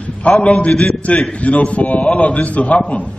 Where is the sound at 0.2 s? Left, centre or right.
Left.